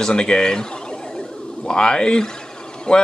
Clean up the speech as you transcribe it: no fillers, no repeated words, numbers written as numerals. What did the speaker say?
In the game. Why? Well,